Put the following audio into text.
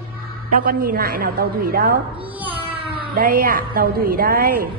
Đâu con nhìn lại nào, tàu thủy đâu? Đây ạ, tàu thủy đây.